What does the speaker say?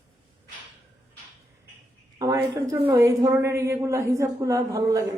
আমার এটার জন্য এই ধরনের ইয়েগুলা হিজাবগুলা ভালো লাগে।